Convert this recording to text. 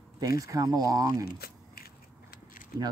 Things come along and, you know,